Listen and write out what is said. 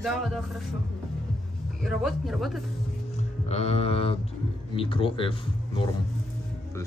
Да, хорошо. И работает, не работает? Микро F, норм.